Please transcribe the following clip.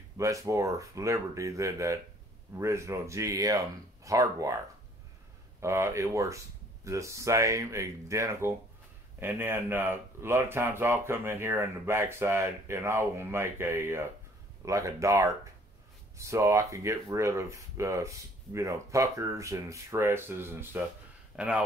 Much more liberty than that original GM hardwire. It works the same, identical. And then a lot of times I'll come in here on the backside and I will make a like a dart so I can get rid of you know, puckers and stresses and stuff. And I